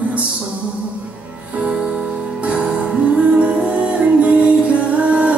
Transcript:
담은 네가.